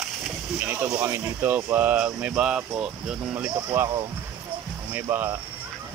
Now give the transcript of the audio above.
Ganito po kami dito pag may baha po. Doon nung malito po ako, pag may baha.